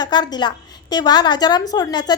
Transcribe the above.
नकार दिला. तेव्हा राजाराम सोडण्याचा.